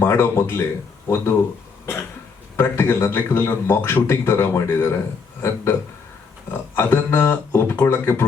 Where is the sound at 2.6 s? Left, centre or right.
Left.